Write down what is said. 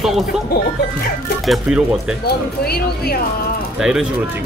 썩었어? 내 브이로그 어때? 뭔 브이로그야. 나 이런 식으로 찍어.